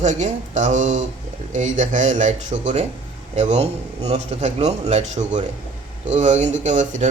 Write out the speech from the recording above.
থাকে তাও এই দেখায় লাইট শো করে, এবং নষ্ট থাকলেও লাইট শো করে। তো ওইভাবে কিন্তু ক্যাপাসিটার।